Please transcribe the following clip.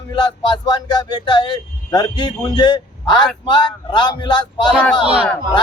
विलास पासवान का बेटा है. धरती गूंजे आसमान, रामविलास पासवान.